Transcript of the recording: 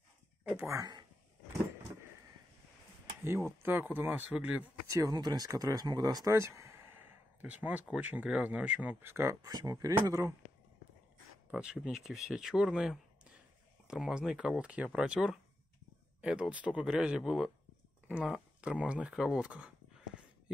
Опа! И вот так вот у нас выглядят те внутренности, которые я смог достать. То есть смазка очень грязная, очень много песка по всему периметру. Подшипнички все черные. Тормозные колодки я протер. Это вот столько грязи было на тормозных колодках.